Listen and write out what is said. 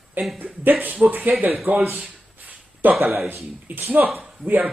And that's what Hegel calls totalizing. It's not we are